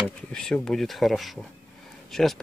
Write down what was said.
И все будет хорошо. Сейчас.